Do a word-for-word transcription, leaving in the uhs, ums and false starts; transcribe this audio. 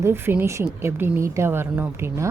வந்து ஃபினிஷிங் எப்படி நீட்டாக வரணும் அப்படின்னா.